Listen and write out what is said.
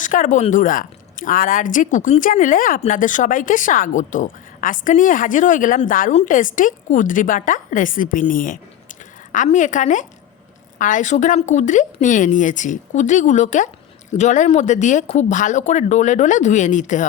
নমস্কার বন্ধুরা, আর জি কুকিং চ্যানেলে আপনাদের সবাইকে স্বাগত। আজকে নিয়ে হাজির হয়ে গেলাম দারুণ টেস্টি কুদরি বাটা রেসিপি নিয়ে। আমি এখানে 250 গ্রাম কুদরি নিয়ে নিয়েছি। কুদরিগুলোকে জলের মধ্যে দিয়ে খুব ভালো করে ডলে ডলে ধুয়ে নিতে হবে।